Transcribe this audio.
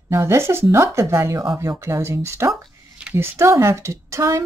Now this is not the value of your closing stock. You still have to times